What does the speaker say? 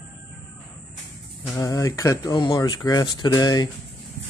I cut Omar's grass today.